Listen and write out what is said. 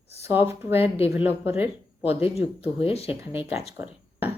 Software ডেভেলপারের পদে যুক্ত হয়ে সেখানেই কাজ করে।